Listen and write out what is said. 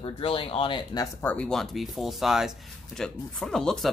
We're drilling on it, and that's the part we want to be full size, which from the looks of